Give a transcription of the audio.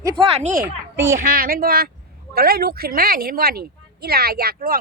อีพ่อนี่ตี 5 แม่นบ่ ก็เลยลุกขึ้นมานี่ เห็นบ่นี่ อีหล่าอยากร้อง